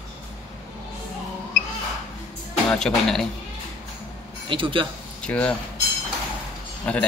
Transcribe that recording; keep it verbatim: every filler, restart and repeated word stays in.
Rồi, chụp hình lại đi. Anh chụp chưa? Chưa. À, thôi.